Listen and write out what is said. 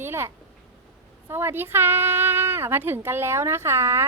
นี้แหละ สวัสดีค่ะ มาถึงกันแล้วนะคะ